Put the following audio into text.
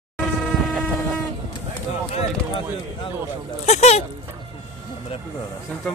Szerintem.